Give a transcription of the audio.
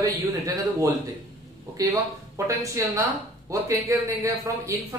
Unit என்னது? Volt. ஓகேவா? பொட்டன்ஷியல்னா work எங்க இருந்து எங்க? ஃப்ரம்.